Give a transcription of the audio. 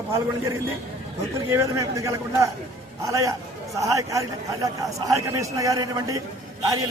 పాల్గొనడం జరిగింది. భక్తులకు ఏ విధమైన ఇబ్బంది కలగకుండా ఆలయ సహాయ కమిషనర్ గారైనటువంటి.